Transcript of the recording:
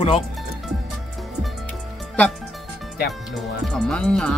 คุณนก แซ่บ แซ่บนัว หอมมากนะ